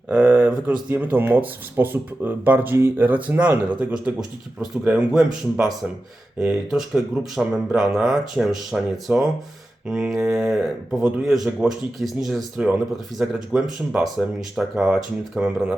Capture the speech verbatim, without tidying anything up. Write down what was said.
Wykorzystujemy tą moc w sposób bardziej racjonalny, dlatego że te głośniki po prostu grają głębszym basem. Troszkę grubsza membrana, cięższa nieco, powoduje, że głośnik jest niżej zestrojony, potrafi zagrać głębszym basem niż taka cieniutka membrana.